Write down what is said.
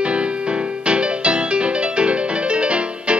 (no speech)